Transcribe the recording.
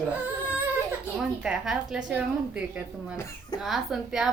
मग काय, हसल्याशिवाय म्हणते काय तुम्हाला असं ते.